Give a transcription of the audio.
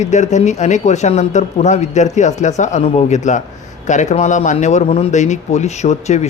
विद्यार्थ्यांनी अनेक वर्षांनंतर पुन्हा विद्यार्थी असल्याचा अनुभव घेतला. कार्यक्रमाला मान्यवर म्हणून दैनिक पोलीस शोधचे.